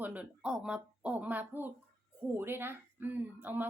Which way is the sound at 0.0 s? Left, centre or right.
Right.